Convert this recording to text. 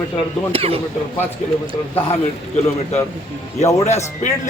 2 kilometre, 5 kilometre, 10 kilometre एवढ्या speed.